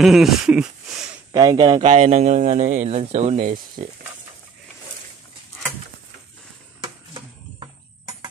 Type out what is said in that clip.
Kain ka ng kain ng ano eh, lansones.